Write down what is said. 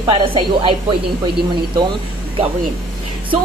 Para sa iyo ay pwedeng-pwede mo nitong gawin. So,